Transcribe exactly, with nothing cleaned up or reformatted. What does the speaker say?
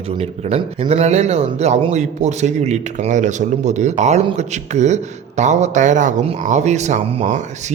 Junior Vikatan. இந்த நிலையில வந்து அவங்க இப்போ ஒரு செய்தி வெளியிட்டிருக்காங்க. அதில் சொல்லும்போது, ஆளும் கட்சிக்கு தாவ தயாராகும் ஆவேச அம்மா.